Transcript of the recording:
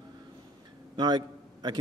Now I can